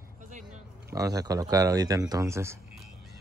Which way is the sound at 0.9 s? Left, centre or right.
Centre.